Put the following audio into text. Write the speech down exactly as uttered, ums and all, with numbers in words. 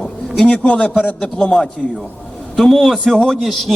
і ніколи перед дипломатією. Тому сьогоднішні